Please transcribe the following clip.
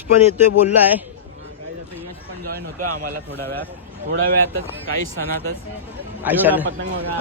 पण येतोय बोललाय. यश पण जॉईन होतोय आम्हाला थोड्या वेळात, थोड्या वेळातच, काही क्षणातच. आयुष्याला. पतंग बघा.